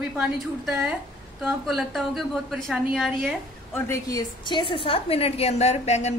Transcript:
भी पानी छूटता है तो आपको लगता होगा बहुत परेशानी आ रही है, और देखिए 6 से 7 मिनट के अंदर बैंगन।